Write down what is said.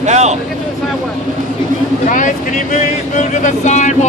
Now. Get to the sidewalk. Guys, can you please move to the sidewalk?